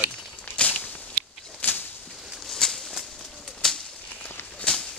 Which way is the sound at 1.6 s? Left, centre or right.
Left.